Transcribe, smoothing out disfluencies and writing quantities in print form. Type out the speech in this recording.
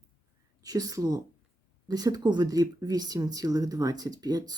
Число десятковий дріб 8,25.